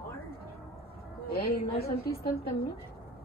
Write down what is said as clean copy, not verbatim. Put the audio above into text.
Ey, ¿no sentiste el temblor?